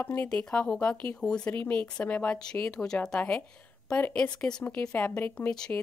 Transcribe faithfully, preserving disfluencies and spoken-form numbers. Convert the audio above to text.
आपने देखा होगा कि होजरी में एक समय बाद छेद हो जाता है, पर इस किस्म के फैब्रिक में छेद।